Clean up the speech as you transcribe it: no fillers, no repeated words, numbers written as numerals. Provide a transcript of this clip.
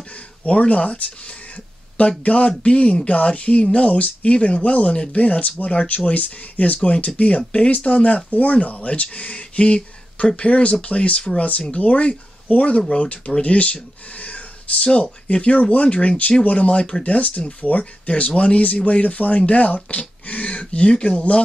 or not. But God being God, He knows even well in advance what our choice is going to be. And based on that foreknowledge, He prepares a place for us in glory or the road to perdition. So, if you're wondering, gee, what am I predestined for? There's one easy way to find out. You can love